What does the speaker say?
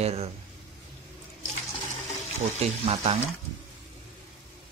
Putih matang.